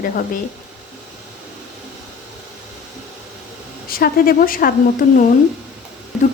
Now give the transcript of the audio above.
হবে। সাথে দেব স্বাদ মতো নুন।